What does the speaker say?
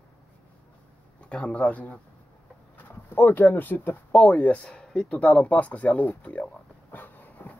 Mikähän mä saisin oikein nyt sitten pois. Vittu, täällä on paskasia luuttuja vaan.